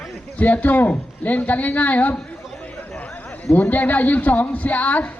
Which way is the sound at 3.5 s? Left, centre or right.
Left.